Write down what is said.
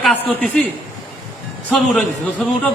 কাজ করতেছি, ছবি উঠে দিছি, ছবি উঠে।